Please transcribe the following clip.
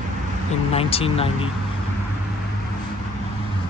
In 1990.